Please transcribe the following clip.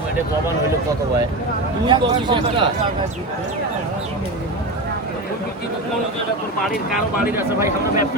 এটা জবান হইলো কত ভাই? তুই কত একটা? বাড়ির কারো বাড়ির আছে ভাই, আমরা ব্যবসা।